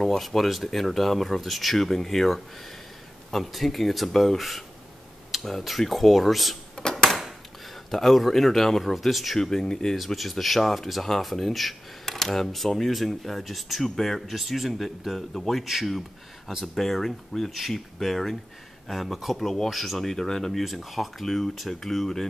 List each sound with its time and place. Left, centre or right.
0.0 s speech: centre
6.7 s a sound: centre
7.1 s a sound: centre
7.9 s speech: centre
9.4 s speech: centre
9.9 s speech: centre
16.6 s speech: centre
20.6 s speech: centre